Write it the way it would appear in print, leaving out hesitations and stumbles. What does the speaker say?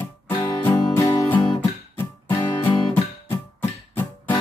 (no speech)